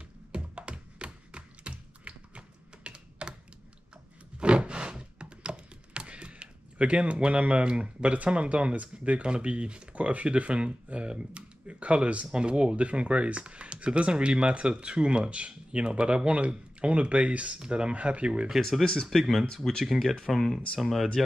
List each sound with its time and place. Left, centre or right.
0.3 s tap: right
4.4 s a sound: right
9.0 s speech: right
18.6 s speech: centre